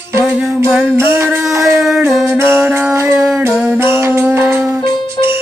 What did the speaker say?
भज मन नारायण नारायण नारायण।